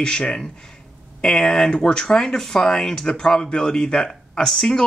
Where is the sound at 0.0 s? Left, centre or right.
Centre.